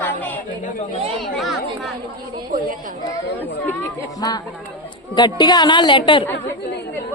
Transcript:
గట్టిగా అనాలి లెటర్.